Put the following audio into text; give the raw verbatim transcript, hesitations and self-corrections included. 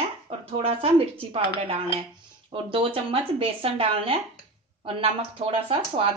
और थोड़ा सा मिर्ची पाउडर डालना है और दो चम्मच बेसन डालना है और नमक थोड़ा सा स्वाद।